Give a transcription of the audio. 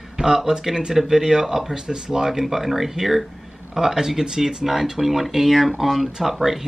Let's get into the video. I'll press this login button right here. As you can see, it's 9:21 a.m. on the top right hand.